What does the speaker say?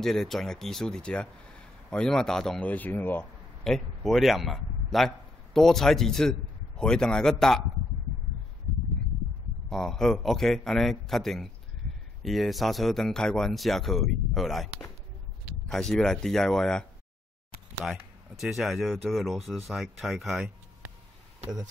这个专业技师伫遮，哦，伊这马打动落的时阵有无？欸，不会亮嘛？来，多踩几次，回转来阁踏。哦，好，OK，按呢确定伊的刹车灯开关下课去。好，来，开始欲来 DIY 啊！来，接下来就这个螺丝拆开，这个。